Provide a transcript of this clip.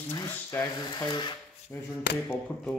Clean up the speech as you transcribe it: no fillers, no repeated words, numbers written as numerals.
New Stagger tire measuring tape. I'll put the